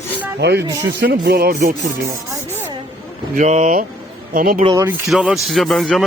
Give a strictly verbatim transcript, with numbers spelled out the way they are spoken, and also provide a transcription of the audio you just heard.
Hayır, düşünsene buralarda oturduğunu. Ya ama buraların kiraları size benzemez.